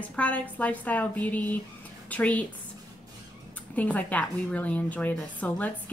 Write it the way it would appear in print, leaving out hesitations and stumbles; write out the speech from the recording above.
Products, lifestyle, beauty, treats, things like that. We really enjoy this. So let's